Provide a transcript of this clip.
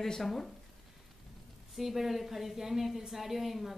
Desamor? Sí, pero les parecía innecesario e inmaduro.